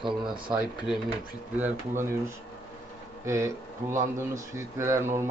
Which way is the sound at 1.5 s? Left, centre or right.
Centre.